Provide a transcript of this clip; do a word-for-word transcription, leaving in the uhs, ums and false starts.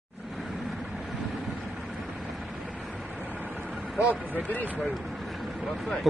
Палку забери свою. Бросай.